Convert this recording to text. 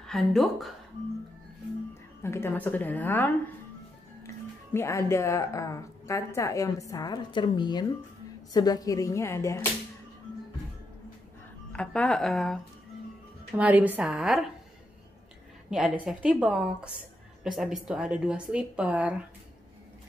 Handuk. Nah, kita masuk ke dalam. Ini ada kaca yang besar, cermin. Sebelah kirinya ada lemari besar. Ini ada safety box. Terus abis itu ada dua slipper.